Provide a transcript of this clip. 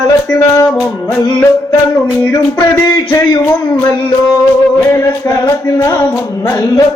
കളത്തിൽ നാം ഒന്നല്ലോ, കണ്ണുനീരും പ്രതീക്ഷയും ഒന്നല്ലോ. വേലക്കളത്തിൽ നാം ഒന്നല്ലോ.